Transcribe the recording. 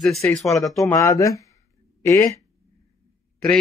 16 fora da tomada e 3.